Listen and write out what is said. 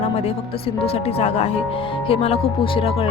मध्ये फक्त सिंधूसाठी जागा आहे, हे मला खूप उशिरा कळलं.